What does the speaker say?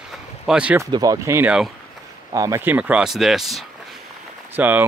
While I was here for the volcano, I came across this. So